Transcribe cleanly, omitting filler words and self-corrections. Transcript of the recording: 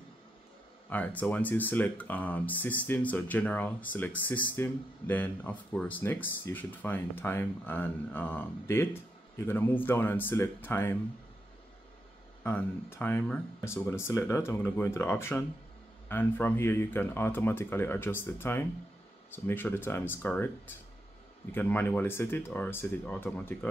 Alright, so once you select system, so general, select system, then of course next you should find time and date. You're gonna move down and select time and timer. So we're gonna select that. I'm gonna go into the option, and from here you can automatically adjust the time. So make sure the time is correct. You can manually set it or set it automatically.